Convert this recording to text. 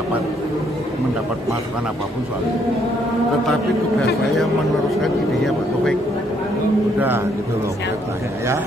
Mendapat masukan apapun soal ini. Tetapi tugas saya meneruskan idenya Pak Taufik. Udah gitu loh perintahnya ya.